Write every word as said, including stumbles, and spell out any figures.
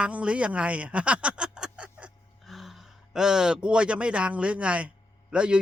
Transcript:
งหรือยังไง เออ กลัวจะไม่ดังหรือไง แล้วอย